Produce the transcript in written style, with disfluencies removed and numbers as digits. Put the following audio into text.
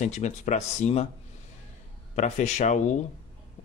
Centímetros para cima para fechar o